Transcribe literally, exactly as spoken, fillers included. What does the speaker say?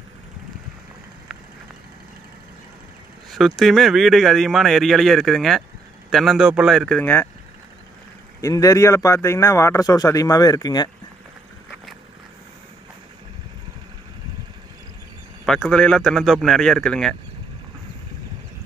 சுற்றியுமே வீடு அதிகமான ஏரியாலேயே இருக்குதுங்க. தென்னந்தோப்பெல்லாம் இருக்குதுங்க. இந்த ஏரியாவில் பார்த்தீங்கன்னா வாட்டர் சோர்ஸ் அதிகமாகவே இருக்குங்க. பக்கத்துலலாம் தென்னந்தோப்பு நிறையா இருக்குதுங்க.